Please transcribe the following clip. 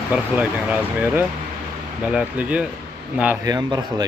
Bir xil ekan razmeri, balandligi, narxi ham bir xil.